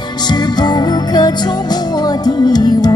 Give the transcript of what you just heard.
是不可触摸的。